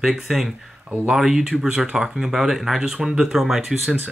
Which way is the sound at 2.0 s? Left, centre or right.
Centre.